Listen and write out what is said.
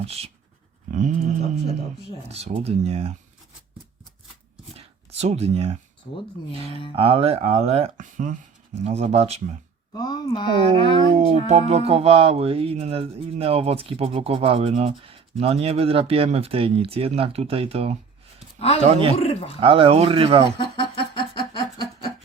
No dobrze, dobrze. Cudnie. Cudnie. Cudnie. Ale. No zobaczmy. Pomarańcza. Uuu, poblokowały, inne owocki poblokowały. No nie wydrapiemy w tej nic. Jednak tutaj to. Ale to nie. urwał. Ale urwał.